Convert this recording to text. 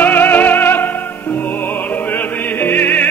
Morn will be here.